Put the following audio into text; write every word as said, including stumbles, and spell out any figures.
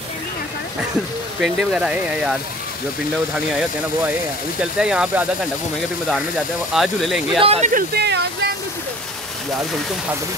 पेंडे वगैरह आए हैं यार, जो पिंडे उठानी आए होते हैं ना वो आए हैं। अभी चलते हैं यहाँ पे आधा घंटा घूमेंगे, फिर मैदान में जाते हैं, आज झूले लेंगे यार। चलते हैं यार, यार भाई तुम थक भी।